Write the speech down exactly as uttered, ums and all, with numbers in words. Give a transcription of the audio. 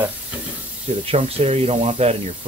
See the chunks there? You don't want that in your